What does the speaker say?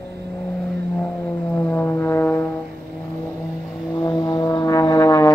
(no speech)